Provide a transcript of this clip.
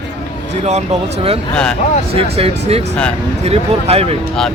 0177 686 3458।